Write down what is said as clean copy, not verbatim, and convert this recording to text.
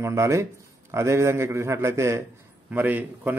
ఉండాలి. అదేవిధంగా ఇక్కడ చూసినట్లయితే మరి కొన్ని